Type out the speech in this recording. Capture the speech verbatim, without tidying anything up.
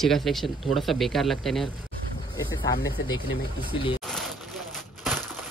का सेक्शन थोड़ा सा बेकार लगता है ना यार ऐसे सामने से देखने में, इसीलिए।